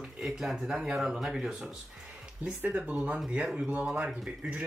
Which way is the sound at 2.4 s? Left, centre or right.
Right.